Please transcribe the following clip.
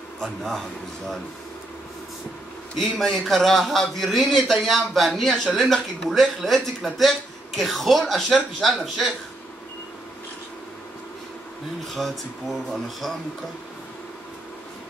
ענה הגוזל, אמא יקרה, העביריני את הים ואני אשלם לך כגמולך לעת זקנתך ככל אשר תשאל נפשך. נאנחה הציפור אנחה עמוקה.